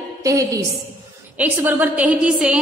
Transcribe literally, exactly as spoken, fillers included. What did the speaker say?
तेहतीस. एक्स बरोबर तेहतीस आहे.